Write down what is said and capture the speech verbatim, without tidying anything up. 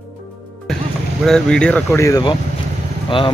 ഇവിടെ video record ചെയ്തപ്പം.